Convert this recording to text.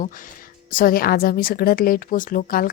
Sorry, आज आम्ही सगळ्यात लेट पोचलो. काल.